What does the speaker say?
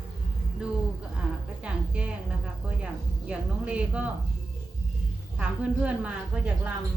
ดูกระจ่างแจ้งนะคะ ก็อย่างน้องเลก็ ถามเพื่อนๆมาก็อยากรำ